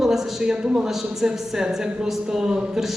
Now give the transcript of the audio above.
Що я думала, що це все, це просто вершина.